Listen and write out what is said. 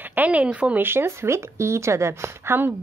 And informations with each other. हम।